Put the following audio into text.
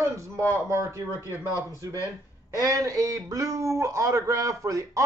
Marquee rookie of Malcolm Subban. And a blue autograph for the